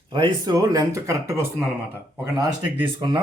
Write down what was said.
Rice length కరెక్ట్గా వస్తుంది అనమాట. ఒక నాన్ స్టిక్ తీసుకున్నాం.